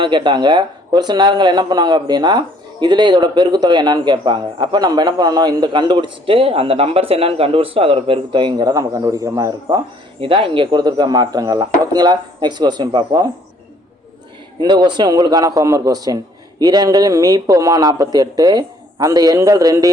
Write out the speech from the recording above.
கேட்டாங்க. ஒரு சில நேரங்கள் என்ன பண்ணாங்க அப்படின்னா இதில் இதோட பெருக்குத்தொகை என்னன்னு கேட்பாங்க. அப்போ நம்ம என்ன பண்ணணும், இந்த கண்டுபிடிச்சிட்டு அந்த நம்பர்ஸ் என்னன்னு கண்டுபிடிச்சிட்டு அதோட பெருக்குத்தொகைங்கிறத நம்ம கண்டுபிடிக்கிற மாதிரி இருக்கும். இதுதான் இங்கே கொடுத்துருக்க மாற்றங்கள்லாம். ஓகேங்களா? நெக்ஸ்ட் கொஸ்டின் பார்ப்போம். இந்த கொஸ்டின் உங்களுக்கான ஹோம்ஒர்க் கொஸ்டின். இரு எண்களின் மீப்போமா 48, அந்த எண்கள் ரெண்டு.